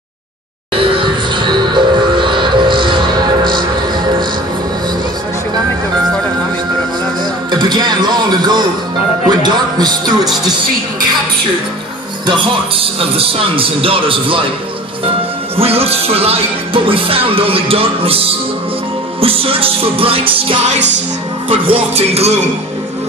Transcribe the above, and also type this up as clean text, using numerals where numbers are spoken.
She want me to record a mommy, pero no la veo. It began long ago when darkness through its deceit captured the hearts of the sons and daughters of light. We looked for light, but we found only darkness. We searched for bright skies, but walked in gloom.